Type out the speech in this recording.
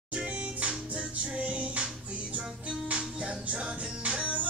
Drinks to drink. We drunk and got drunk and now.